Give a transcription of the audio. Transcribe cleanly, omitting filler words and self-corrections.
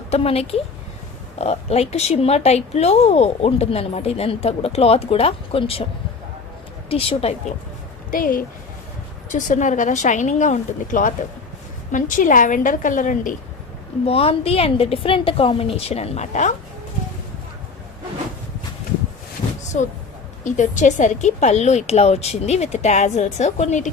మొత్తం మనకి like shimmer టైప్లో ఉంటుందన్నమాట. ఇదంతా కూడా క్లాత్ కూడా కొంచెం టిష్యూ టైప్లో, అంటే చూస్తున్నారు కదా, షైనింగ్గా ఉంటుంది క్లాత్. మంచి లావెండర్ కలర్ అండి, బాగుంది and different combination అనమాట. సో ఇది వచ్చేసరికి పళ్ళు ఇట్లా వచ్చింది విత్ టాజిల్స్. కొన్నిటికి.